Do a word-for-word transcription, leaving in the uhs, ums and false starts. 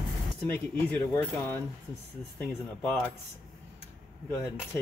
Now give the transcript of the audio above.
Just to make it easier to work on, since this thing is in a box, go ahead and take